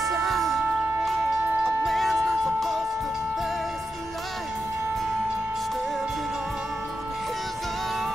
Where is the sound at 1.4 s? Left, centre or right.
Right.